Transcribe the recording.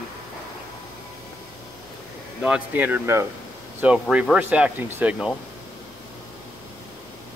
Non-standard mode. So reverse acting signal.